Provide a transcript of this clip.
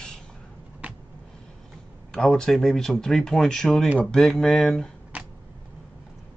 I would say maybe some three-point shooting, a big man.